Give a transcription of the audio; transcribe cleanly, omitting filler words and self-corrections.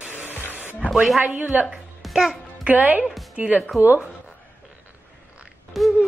How do you look? Good? Do you look cool?